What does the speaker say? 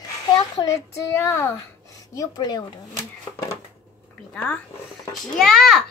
헤라클레스야, 이어 플레이어입니다. 지야!